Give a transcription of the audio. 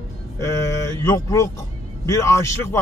Yokluk, bir açlık var.